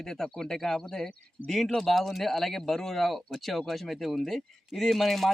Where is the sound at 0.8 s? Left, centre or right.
Left.